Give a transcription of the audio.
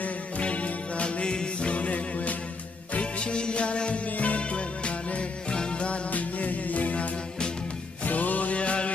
သာလေးဆိုနေွယ် သိချင်ရတဲ့မင်းအတွက် ငါလည်းခံစားနေမြင်နေတာလေဆိုရ။